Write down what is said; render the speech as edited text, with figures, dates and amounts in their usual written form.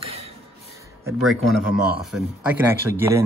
I'd break one of them off, and I can actually get in.